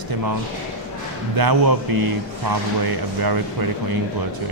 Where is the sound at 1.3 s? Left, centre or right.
Right.